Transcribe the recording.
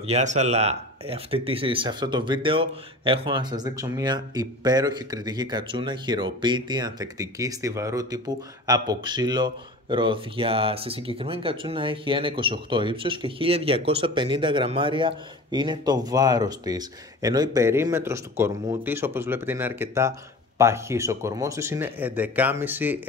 Γεια σας, αλλά σε αυτό το βίντεο έχω να σας δείξω μια υπέροχη κρητική κατσούνα χειροποίητη, ανθεκτική, στιβαρού τύπου από ξύλο ροδιάς. Η συγκεκριμένη κατσούνα έχει 1,28 ύψος και 1250 γραμμάρια είναι το βάρος της. Ενώ η περίμετρος του κορμού της, όπως βλέπετε, είναι αρκετά παχύς. Ο κορμός της είναι 11,5